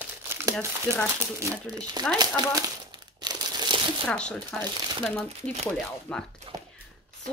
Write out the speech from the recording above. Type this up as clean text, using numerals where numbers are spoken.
Das Geraschel tut mir natürlich leid, aber es raschelt halt, wenn man die Folie aufmacht.